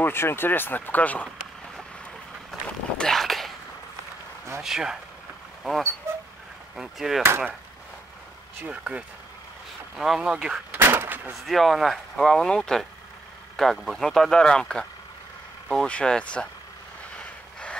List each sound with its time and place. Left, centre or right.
0.0 s speech: left
3.0 s a sound: centre
4.6 s speech: centre
7.2 s speech: right
8.6 s speech: centre
9.9 s speech: centre
10.7 s artillery fire: right
11.4 s speech: centre
17.2 s vehicle: centre